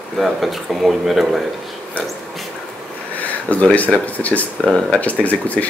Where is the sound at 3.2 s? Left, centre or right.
Left.